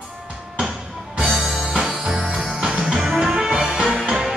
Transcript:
(no speech)